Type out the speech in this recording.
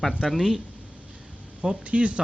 ปัตตนิ ภพที่